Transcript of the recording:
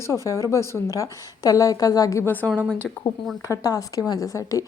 सोफ्यावर बसून राहा. त्याला एका जागी बसवणं म्हणजे खूप मोठा टास्क आहे माझ्यासाठी.